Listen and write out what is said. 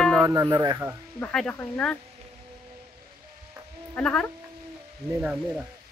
እናበልና ንርአ ኸዓ። ብሓደ ኮይና ኣለኻ ዶ? እኔና፣ እኔና።